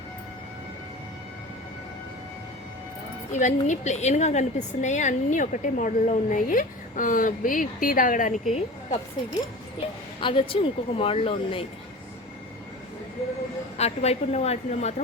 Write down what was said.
ఇవన్నీ ప్లెయిన్గా కనిపిస్తున్నాయి, అన్నీ ఒకటే మోడల్లో ఉన్నాయి. ఇవి టీ తాగడానికి కప్స్ ఇవి. అది వచ్చి ఇంకొక మోడల్లో ఉన్నాయి. అటువైపు ఉన్న వాటిలో మాత్రం.